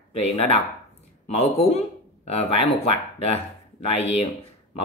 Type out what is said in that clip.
Truyện đã đọc. Mỗi cuốn vẽ một vạch đại diện.